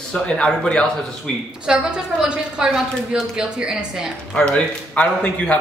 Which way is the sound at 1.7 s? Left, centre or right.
Centre.